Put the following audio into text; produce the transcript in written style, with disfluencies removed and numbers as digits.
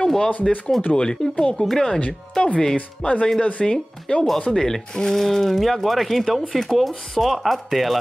Eu gosto desse controle. Um pouco grande? Talvez, mas ainda assim eu gosto dele. E agora aqui então ficou só a tela.